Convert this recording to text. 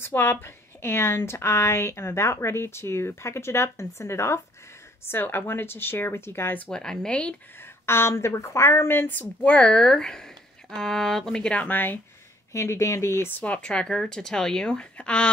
Swap, and I am about ready to package it up and send it off. So I wanted to share with you guys what I made. The requirements were, let me get out my handy dandy SwapTracker to tell you.